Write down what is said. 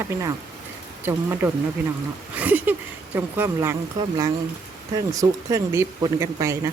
พี่น้อง จ่มมาดนเนาะพี่น้องเนาะ จ่มความหลัง ความหลัง เทิงสุกเทิงดิบปนกันไปนะ